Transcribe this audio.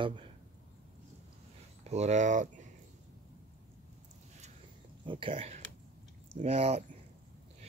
Pull it out. Okay. Out.